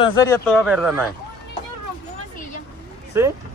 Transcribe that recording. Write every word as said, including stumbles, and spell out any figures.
En serio toda verdad, Nay. Un niño rompió una silla. ¿Sí?